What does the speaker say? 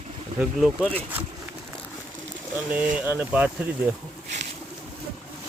ઢગલો કરી અને આને પાથરી દેવું.